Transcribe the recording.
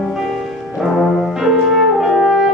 (no speech)